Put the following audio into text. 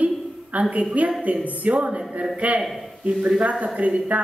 Anche qui attenzione, perché il privato accreditato